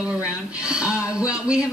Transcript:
Around. Well, we have.